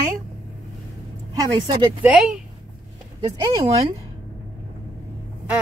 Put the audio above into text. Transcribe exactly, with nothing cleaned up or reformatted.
I have a subject today. Does anyone